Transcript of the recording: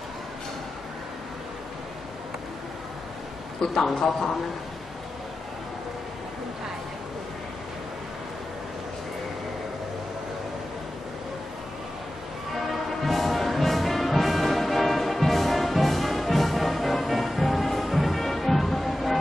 ครูต่องเขาพร้อมแล้ว คุณถ่ายนะคุณ